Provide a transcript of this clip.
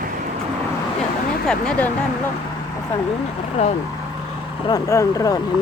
เนี่ยตรงนี้แถบเนี้ยเดินได้มันโล่งแต่ฝั่งนู้นเนี่ยร้อน ร้อนร้อนร้อนเห็นไหม